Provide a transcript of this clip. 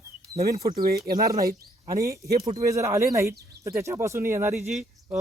नवीन फुटवे येणार नाहीत आणि हे फुटवे जर आले नाहीत तर त्याच्यापासून येणारी जी